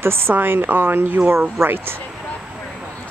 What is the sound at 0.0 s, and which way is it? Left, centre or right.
A woman's voice, right.